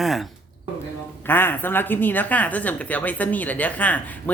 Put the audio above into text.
ค่ะสำหรับคลิปนี้แล้วค่ะถ้าเสริมกับเสียวไว้สนี่แหละเด้อค่ะ